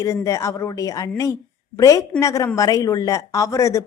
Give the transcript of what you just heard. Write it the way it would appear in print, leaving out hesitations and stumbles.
இருந்த அவருடைய அன்னை பிரேக் நகரம் வரையிலுள்ள அவரது